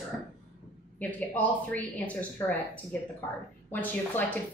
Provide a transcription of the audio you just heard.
You have to get all three answers correct to get the card. Once you've collected